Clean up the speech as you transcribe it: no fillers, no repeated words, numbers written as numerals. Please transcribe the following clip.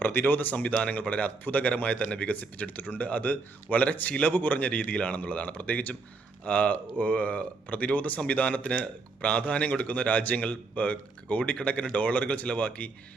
പ്രതിരോധ സംവിധാനങ്ങൾ വളരെ അത്ഭുതകരമായി തന്നെ വികസിപ്പിച്ചെടുത്തിട്ടുണ്ട്. അത് വളരെ ചിലവ് കുറഞ്ഞ രീതിയിലാണെന്നുള്ളതാണ്. പ്രത്യേകിച്ചും പ്രതിരോധ സംവിധാനത്തിന് പ്രാധാന്യം കൊടുക്കുന്ന രാജ്യങ്ങൾ കോടിക്കണക്കിന് ഡോളറുകൾ ചിലവാക്കി.